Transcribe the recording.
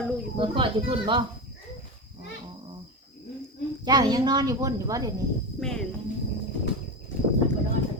ลูกอยู่ เมื่อคลอดอยู่พุ่นบ่อ๋อเจ้ายังนอนอยู่พุ่นอยู่บ่เดี๋ยวนี้ แม่น บ่นอน